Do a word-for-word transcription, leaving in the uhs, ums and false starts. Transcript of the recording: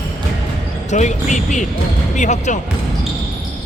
저희가 B B B 확정.